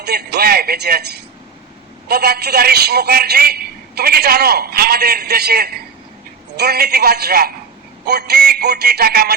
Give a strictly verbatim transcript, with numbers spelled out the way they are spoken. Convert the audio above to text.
দয়ায় বেঁচে আছি। দাদা চুদারিশ মুখার্জি, তুমি কি জানো আমাদের দেশের দুর্নীতিবাজরা কোটি কোটি টাকা।